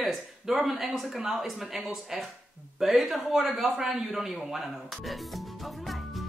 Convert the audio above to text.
Door mijn Engelse kanaal is mijn Engels echt beter geworden, girlfriend. You don't even wanna know. Dus, over mij.